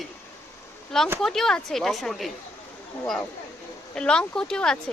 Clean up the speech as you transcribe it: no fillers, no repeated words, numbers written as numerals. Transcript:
Long কোটিও আছে এটার সঙ্গে। ওয়াও, লং কোটিও আছে।